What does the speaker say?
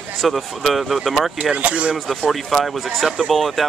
So the mark you had in prelims, the 45, was acceptable at that